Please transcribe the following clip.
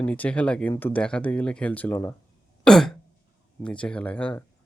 নিচে খেলা, কিন্তু দেখাতে গেলে খেলছিল না নিচে খেলায়। হ্যাঁ।